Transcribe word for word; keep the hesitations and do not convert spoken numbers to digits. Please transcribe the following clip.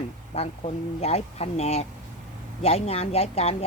บางคนย้ายแผนก ย้ายงานย้ายการ